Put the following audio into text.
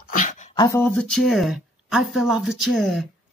I fell off the chair. I fell off the chair.